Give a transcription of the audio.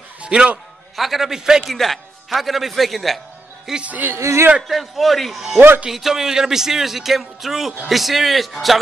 You know, how can I be faking that? How can I be faking that? He's here at 10:40 working. He told me he was going to be serious. He came through. He's serious. So I'm